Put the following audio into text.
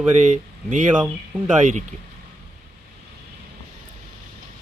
വരെ നീളം ഉണ്ടായിരിക്കും.